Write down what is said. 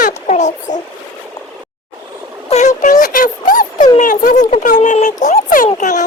Start করেছি। তারপরে আস্তে আস্তে মাঝারি গোপাল মামাকেও চান করালাম।